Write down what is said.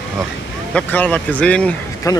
Ach, ich habe gerade was gesehen. Kann